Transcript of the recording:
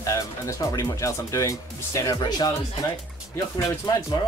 And there's not really much else I'm doing. I'm just staying over at Charlotte's tonight. You're coming over to mine tomorrow,